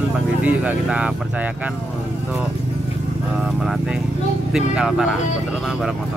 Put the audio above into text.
Bang Didi juga kita percayakan untuk melatih tim Kaltara, terutama balap motor.